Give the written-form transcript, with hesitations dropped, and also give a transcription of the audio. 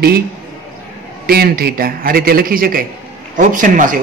D tan theta, આ રીતે લખી શકાય. ઓપ્શનમાં છે.